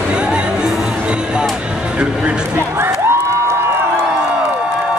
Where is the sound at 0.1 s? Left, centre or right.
Centre.